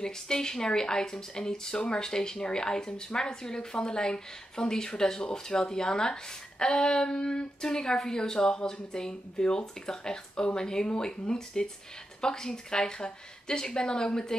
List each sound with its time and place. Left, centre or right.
0.0 s speech: centre